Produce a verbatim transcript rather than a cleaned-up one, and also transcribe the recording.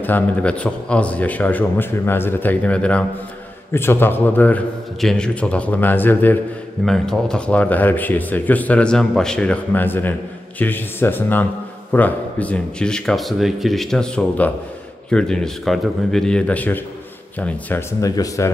Təmirli və çox az yaşayış olmuş bir mənzili təqdim edirəm. Üç otaqlıdır, geniş üç otaqlı mənzildir. İndi mən otaqları da hər bir şeyi sizə göstərəcəm. Başlayırıq mənzilin giriş hissəsindən. Bura bizim giriş qapısıdır. Girişdən solda gördüyünüz qardırob mebeli yerləşir. Gəlin içərisini də göstərim.